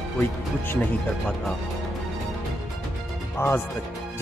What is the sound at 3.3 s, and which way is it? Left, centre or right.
Speech, left.